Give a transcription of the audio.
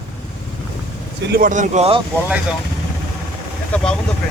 సిల్లు పడదనుకో బొల్లైతాం. ఎంత బాగుందో ఫ్రెండ్స్.